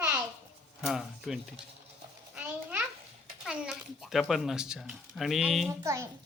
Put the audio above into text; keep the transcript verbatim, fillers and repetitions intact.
हां, ट्वेंटीच्या. आणि ह्या पन्नासच्या. त्या पन्नासच्या आणि आणि कॉईन.